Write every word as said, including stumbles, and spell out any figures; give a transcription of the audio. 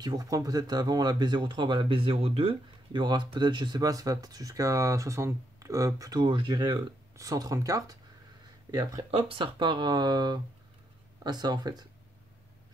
Ils vont reprendre peut-être avant la B zéro trois, bah la B zéro deux. Il y aura peut-être, je sais pas, ça va peut-être jusqu'à soixante, euh, plutôt je dirais cent trente cartes. Et après, hop, ça repart à, à ça en fait.